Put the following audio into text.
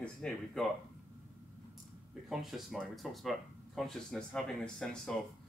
Here we've got the conscious mind. We talked about consciousness having this sense of